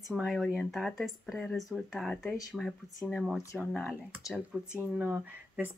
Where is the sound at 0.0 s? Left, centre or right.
Centre.